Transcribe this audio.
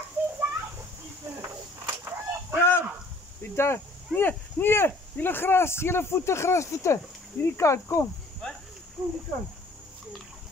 Kom. Daar. Nee, julle gras, julle voete, grasvoete. Hierdie kant, kom. Wat? Kom die kant.